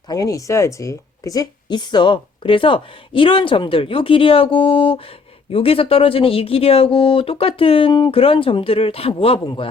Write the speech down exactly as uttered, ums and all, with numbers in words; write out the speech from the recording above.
당연히 있어야지. 그지? 있어. 그래서 이런 점들, 요 길이하고 여기서 떨어지는 이 길이하고 똑같은 그런 점들을 다 모아본 거야.